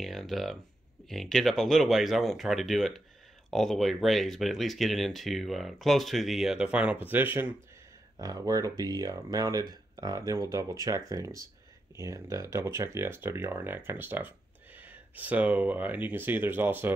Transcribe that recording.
And get it up a little ways. I won't try to do it all the way raised, but at least get it into close to the final position where it'll be mounted. Then we'll double check things and double check the SWR and that kind of stuff. So, and you can see there's also